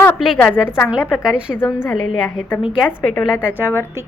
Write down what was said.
आपले गाजर चांगल्या प्रकारे शिजवून झालेले आहे. तर मी गॅस पेटवला, त्याच्यावरती.